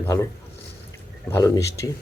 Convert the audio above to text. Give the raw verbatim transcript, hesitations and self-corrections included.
ভালো ভালো মিষ্টি।